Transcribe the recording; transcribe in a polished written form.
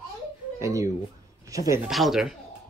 And you shove it in the powder.